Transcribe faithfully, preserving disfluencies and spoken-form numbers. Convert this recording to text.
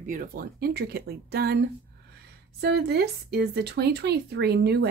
Beautiful and intricately done. So this is the twenty twenty-three New